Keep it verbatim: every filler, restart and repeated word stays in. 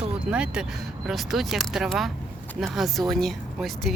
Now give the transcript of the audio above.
От, знаєте, ростуть, як трава на газоні. Ось дивіться.